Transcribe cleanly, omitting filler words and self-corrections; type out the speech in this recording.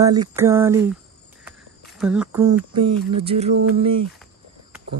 काली काली पलकों पे नजरों में।